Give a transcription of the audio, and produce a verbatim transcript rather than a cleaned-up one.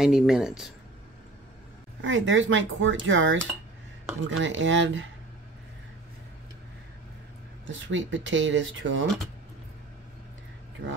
ninety minutes. All right, there's my quart jars. I'm gonna add the sweet potatoes to 'em. Draw.